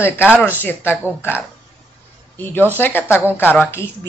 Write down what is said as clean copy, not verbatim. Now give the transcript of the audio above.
De Carol si está con Carol. Y yo sé que está con Carol. Aquí.